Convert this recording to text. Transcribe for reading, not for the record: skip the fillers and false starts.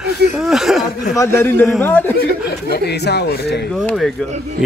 Artis Mandarin dari mana? Buat ini sahur, coy. Bego, bego.